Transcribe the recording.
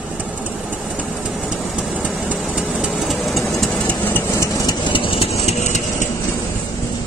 (no speech)